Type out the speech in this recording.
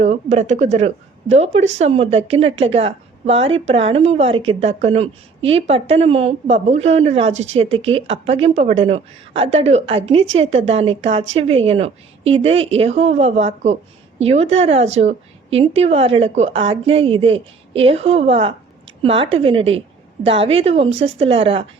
బ్రతుకుదురు. దోపుడు సొమ్ము దక్కినట్లుగా వారి ప్రాణము వారికి దక్కును. ఈ పట్టణము బబులోను రాజు చేతికి అప్పగింపబడును. అతడు అగ్ని చేత దాన్ని కాల్చివేయను. ఇదే యెహోవా వాక్కు. యూదారాజు ఇంటి వారులకు ఆజ్ఞ ఇదే. యెహోవా మాట వినుడి. దావీదు వంశస్థులారా,